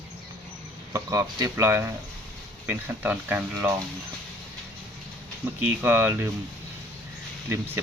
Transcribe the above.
ประกอบเรียบร้อยแล้ว เป็นขั้นตอนการลองครับ เมื่อกี้ก็ลืมเสียบ